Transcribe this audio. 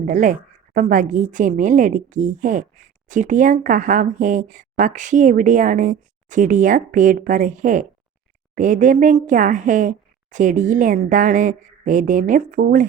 ഉണ്ടല്ലേ? അപ്പം ബഗീച്ചേ മേ ലടുക്കി ഹേ. ചിടിയാ കഹാം ഹേ? പക്ഷി എവിടെയാണ്? ചിടിയ പേട് പർ ഹേ. പേദേ മേ ക്യാ ഹേ? ചെടിയിൽ എന്താണ്? പേദേ മേ ഫൂൽ.